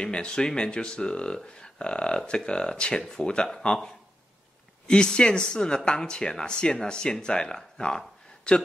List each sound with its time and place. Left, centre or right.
0.0 s speech: centre